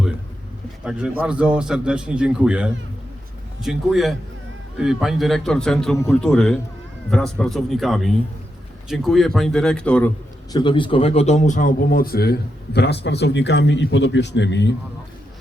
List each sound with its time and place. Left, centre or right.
0.9 s a man's voice: centre
10.5 s a man's voice: centre; by 14.8 s left